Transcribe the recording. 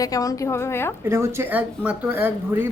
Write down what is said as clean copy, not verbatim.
এটা কেমন কি হবে ভাইয়া? এটা হচ্ছে মাত্র 1 ভরি।